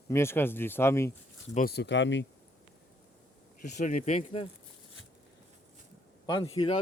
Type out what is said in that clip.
Mieszka z lisami, z borsukami. Czyż to nie piękne? Pan Hilary.